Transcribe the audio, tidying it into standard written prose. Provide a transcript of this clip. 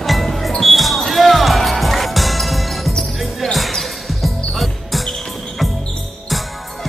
Yeah!